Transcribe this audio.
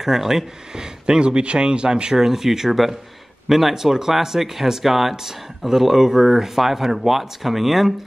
Currently. Things will be changed, I'm sure, in the future, but MidNite Solar Classic has got a little over 500 watts coming in.